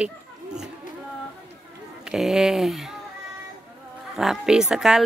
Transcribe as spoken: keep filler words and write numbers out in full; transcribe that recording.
Oke. Rapi sekali.